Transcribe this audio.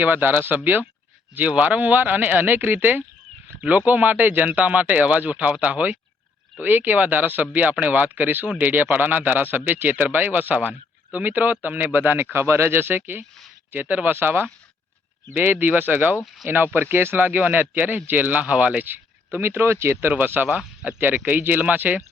એવા ધારાસભ્ય જે વારંવાર અને અનેક રીતે લોકો માટે, જનતા માટે અવાજ ઉઠાવતા હોય, તો એક એવા ધારાસભ્ય આપણે વાત કરીશું ડેડિયાપાડાના ધારાસભ્ય ચૈતરભાઈ વસાવાની. તો મિત્રો, તમને બધાને ખબર જ હશે કે ચૈતર વસાવા 2 દિવસ અગાઉ એના ઉપર કેસ લાગ્યો અને અત્યારે જેલના હવાલે છે. તો મિત્રો, ચૈતર વસાવા અત્યારે કઈ જેલમાં છે?